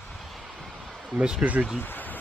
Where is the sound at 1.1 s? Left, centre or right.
Centre.